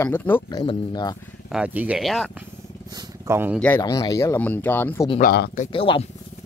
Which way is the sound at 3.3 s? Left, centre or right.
Centre.